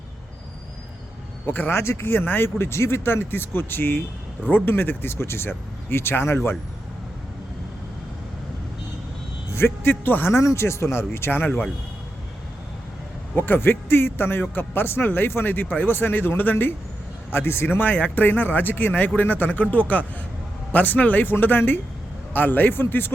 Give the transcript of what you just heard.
ఒక రాజకీయ నాయకుడి జీవితాన్ని తీసుకొచ్చి రోడ్డు మీదకి తీసుకొచ్చేశారు ఈ ఛానల్ వాళ్ళు. వ్యక్తిత్వ హననం చేస్తున్నారు ఈ ఛానల్ వాళ్ళు. ఒక వ్యక్తి తన యొక్క పర్సనల్ లైఫ్ అనేది, ప్రైవసీ అనేది ఉండదండి. అది సినిమా యాక్టర్ అయినా రాజకీయ నాయకుడైనా తనకంటూ ఒక పర్సనల్ లైఫ్ ఉండదండి. ఆ లైఫ్ని తీసుకు.